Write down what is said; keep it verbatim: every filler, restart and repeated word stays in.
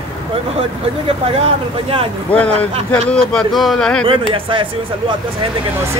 Pues, pues, hay que pagarme el bañaño. Bueno, un saludo para toda la gente. Bueno, ya sabes, sí, un saludo a toda esa gente que nos sigue.